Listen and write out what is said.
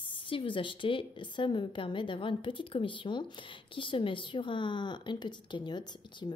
Si vous achetez, ça me permet d'avoir une petite commission qui se met sur une petite cagnotte et qui me